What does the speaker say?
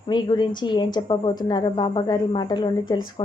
మీ గురించి ఏం చెప్పబోతున్నారో బాబాగారి మాటల్లోనే తెలుసుకోండి.